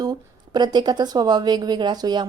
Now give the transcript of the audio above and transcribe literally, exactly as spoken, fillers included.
प्रत्येकाचा स्वभाव वेगवेगळा असतो. या.